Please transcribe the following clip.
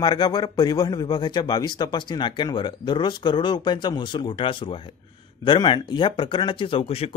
मार्गावर परिवहन विभागाच्या 22 तपासणी नाक्यांवर दररोज करोडो रुपयांचा महसूल घोटाळा सुरू आहे. दरम्यान या प्रकरणाची चौकशी.